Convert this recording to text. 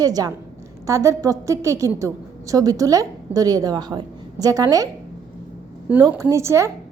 যান, তাদের প্রত্যেককেই কিন্তু ছবি তুলে ধরিয়ে দেওয়া হয়, যেখানে নখ নিচে।